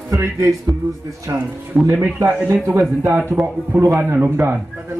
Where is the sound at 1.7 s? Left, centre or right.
Right.